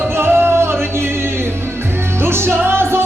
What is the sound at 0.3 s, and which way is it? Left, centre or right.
Music, right.